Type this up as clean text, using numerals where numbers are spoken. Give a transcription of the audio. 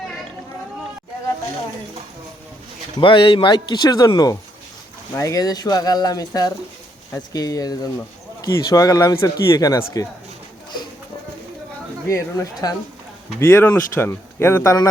ভাই, এই মাইক কিসের জন্য? মাইকে যে সোহাগ আল্লাহ স্যার আজকে এর জন্য। কি সোহাগ আল্লাহ স্যার কি এখানে আজকে? বিয়ের অনুষ্ঠান। বিয়ের অনুষ্ঠান। এর তারা।